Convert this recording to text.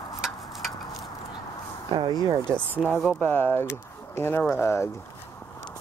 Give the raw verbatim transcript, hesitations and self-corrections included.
Oh, you are just snuggle bug in a rug.